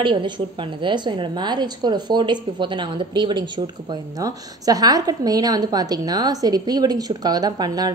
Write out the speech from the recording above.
வந்து ஷூட் பண்ணுது. ஸோ என்னோடய மேரேஜ்க்கு ஒரு 4 டேஸ் பிஃபோர் தான் நாங்கள் வந்து ப்ரீ வெட்டிங் ஷூட்க்கு போயிருந்தோம். So hair cut மெயினாக வந்து பார்த்தீங்கன்னா சரி ப்ரீ வெட்டிங் ஷூட்காக தான் பண்ணலாம்.